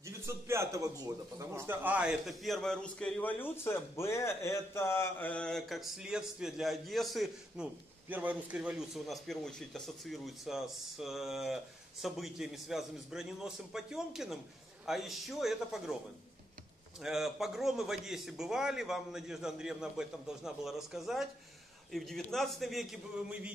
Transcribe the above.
905 года, потому что А, это первая русская революция, Б, это как следствие для Одессы, ну, первая русская революция у нас в первую очередь ассоциируется с событиями, связанными с броненосцем Потемкиным, а еще это погромы. Погромы в Одессе бывали, вам Надежда Андреевна об этом должна была рассказать. И в 19 веке мы видим,